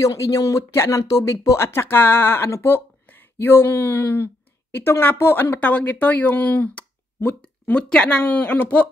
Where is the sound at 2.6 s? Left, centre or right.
Left.